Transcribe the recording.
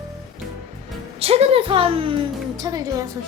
최근에 산 차들 중에서.